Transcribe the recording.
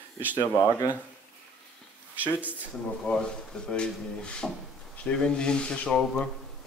Ist der Wagen geschützt. Sind wir gerade dabei, die Stehwände hinzuschrauben.